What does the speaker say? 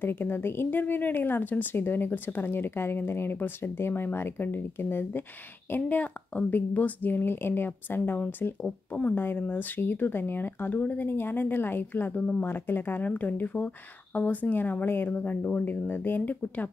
ഇരിക്കുന്നത്. ഇന്റർവ്യൂവിനിടയിൽ അർജുൻ ശ്രീതുവിനെ കുറിച്ച് പറഞ്ഞൊരു കാര്യം തന്നെയാണ് ഇപ്പോൾ ശ്രദ്ധേയമായി മാറിക്കൊണ്ടിരിക്കുന്നത്. എന്റെ ബിഗ് ബോസ് ജേണിയിൽ എന്റെ അപ്സ് ആൻഡ് ഡൗൺസിൽ ഒപ്പമുണ്ടായിരുന്നത് ശ്രീതു തന്നെയാണ്. അതുകൊണ്ട് തന്നെ ഞാൻ എന്റെ ലൈഫിൽ അതൊന്നും മറക്കില്ല. കാരണം 24 അവേഴ്സും ഞാൻ അവളെയായിരുന്നു കണ്ടുകൊണ്ടിരുന്നത്. എന്റെ കുറ്റം.